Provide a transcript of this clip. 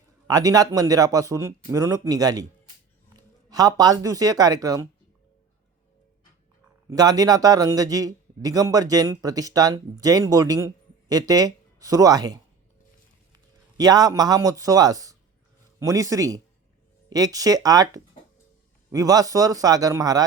आदिनाथ मंदिरापासून मिरवणूक निघाली. हा 5 दिवसीय कार्यक्रम गांधीनाथा रंगजी दिगंबर जैन प्रतिष्ठान, जैन बोर्डिंग येथे सुरू आहे. या महामहोत्सवास मुनिश्री 108 विभास्वर सागर महाराज.